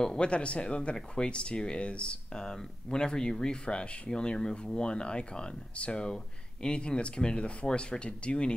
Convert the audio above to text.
What that equates to is whenever you refresh, you only remove one icon. So anything that's committed to the forest, for it to do anything.